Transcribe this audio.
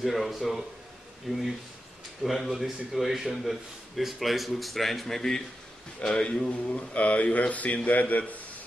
Zero. So you need to handle this situation that this place looks strange. Maybe you have seen that.